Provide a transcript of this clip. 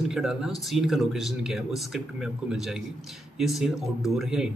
क्या डालना है और सीन का लोकेशन क्या है वो स्क्रिप्ट में आपको मिल जाएगी। ये सीन आउटडोर है या।